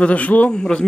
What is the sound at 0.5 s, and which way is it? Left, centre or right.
Speech, centre.